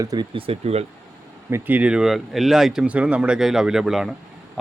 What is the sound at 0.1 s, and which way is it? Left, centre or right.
Speech, right.